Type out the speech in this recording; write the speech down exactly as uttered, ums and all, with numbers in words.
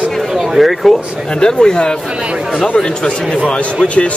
Very cool. And then we have another interesting device, which is